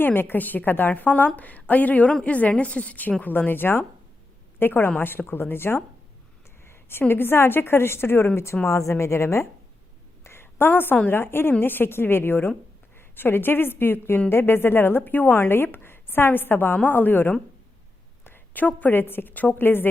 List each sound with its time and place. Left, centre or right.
0.0 s a woman's voice: left
6.7 s a sound: left
7.1 s a woman's voice: left
8.6 s a woman's voice: left
10.2 s a sound: left
11.1 s a woman's voice: left
18.3 s a sound: left
18.9 s a woman's voice: left
19.3 s a woman's voice: left